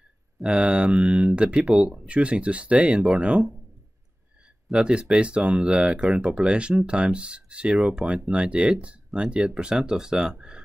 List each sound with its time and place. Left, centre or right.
0.4 s speech: centre
4.7 s speech: centre